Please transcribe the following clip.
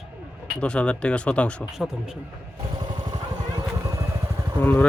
10,000 টাকা শতাংশ। শতাংশ। বন্ধুরা।